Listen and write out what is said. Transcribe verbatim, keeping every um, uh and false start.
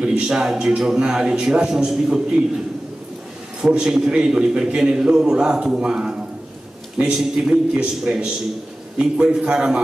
Saggi, giornali ci lasciano sbigottiti, forse increduli, perché nel loro lato umano, nei sentimenti espressi, in quel caramà.